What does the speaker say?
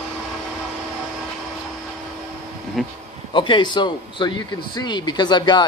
Okay, so you can see, because I've got